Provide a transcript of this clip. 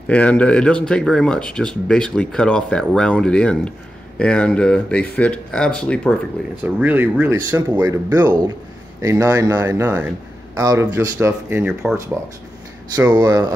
And it doesn't take very much, just basically cut off that rounded end, and they fit absolutely perfectly. It's a really, really simple way to build a 999 out of just stuff in your parts box. So